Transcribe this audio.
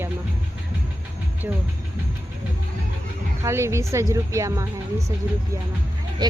જો ખાલી 20 જ રૂપિયામાં હે, 20 જ રૂપિયામાં. એક.